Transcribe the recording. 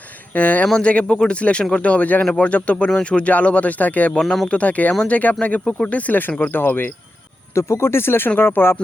এমন জায়গায় পুকুরটি সিলেকশন করতে হবে যেখানে পর্যাপ্ত পরিমাণ সূর্য আলো বাতাস থাকে, বন্যামুক্ত থাকে, এমন জায়গায় আপনাকে পুকুরটি সিলেকশন করতে হবে। তো পুকুরটি সিলেকশন করার পর।